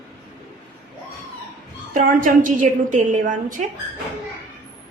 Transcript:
3 ચમચી જેટલું તેલ લેવાનું છે.